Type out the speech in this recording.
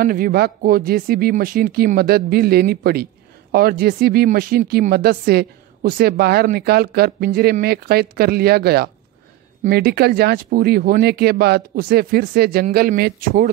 One विभाग को JCB machine की मदद भी लेनी पड़ी और जेसीबी मशीन की मदद से उसे बाहर निकालकर पिंजरे में कैद कर लिया गया। मेडिकल जांच पूरी होने के बाद उसे फिर से जंगल में छोड़।